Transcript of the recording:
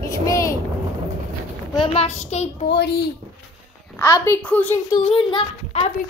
It's me. With my skateboardy. I'll be cruising through the night. I'll be